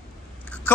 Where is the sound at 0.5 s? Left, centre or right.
Centre.